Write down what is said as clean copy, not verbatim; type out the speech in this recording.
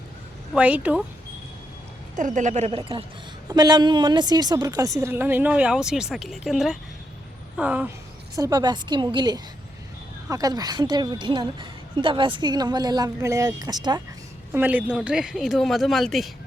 White, ಈ ಥರದ್ದೆಲ್ಲ ಬೇರೆ ಬೇರೆ ಕಲರ್. ಆಮೇಲೆ ನಾನು ಮೊನ್ನೆ ಸೀಡ್ಸ್ ಒಬ್ರು ಕಳಿಸಿದ್ರಲ್ಲ, ನಾನು ಇನ್ನೂ ಯಾವ ಸೀಡ್ಸ್ ಹಾಕಿಲ್ಲ. ಯಾಕೆಂದರೆ ಸ್ವಲ್ಪ ಬ್ಯಾಸ್ಗೆ ಮುಗಿಲಿ, ಹಾಕೋದು ಬೇಡ ಅಂತ ಹೇಳ್ಬಿಟ್ಟು ನಾನು. ಇಂಥ ಬ್ಯಾಸ್ಗೆಗೆ ನಮ್ಮಲ್ಲೆಲ್ಲ ಬೆಳೆಯೋದು ಕಷ್ಟ. ಆಮೇಲೆ ಇದು ನೋಡಿರಿ, ಇದು ಮಧುಮಾಲ್ತಿ.